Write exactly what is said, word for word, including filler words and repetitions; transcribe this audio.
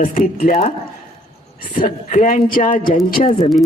वस्तीतल्या सगळ्यांच्या ज्यांच्या जमिनी.